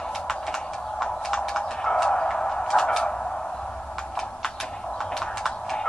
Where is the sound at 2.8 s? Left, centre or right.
Left.